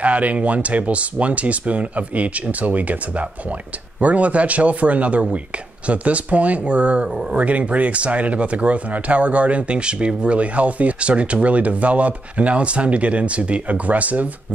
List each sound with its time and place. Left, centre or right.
0.0 s speech: right